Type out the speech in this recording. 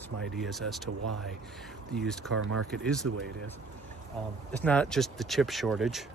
Some ideas as to why the used car market is the way it is. It's not just the chip shortage.